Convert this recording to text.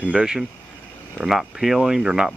Condition. They're not peeling, they're not